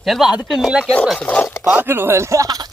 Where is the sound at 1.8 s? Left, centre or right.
Right.